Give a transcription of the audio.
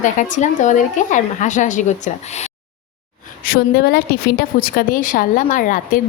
দেখাচ্ছিলাম তোমাদেরকে আর হাসাহাসি করছিলাম। সন্ধেবেলা টিফিনটা ফুচকা দিয়েই সারলাম। আর রাতের